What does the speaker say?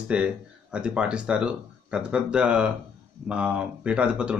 అది పాటిస్తారు. పెద్ద పెద్ద మా పీఠాధిపతులు.